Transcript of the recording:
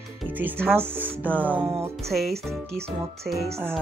It is not the more taste, it gives more taste.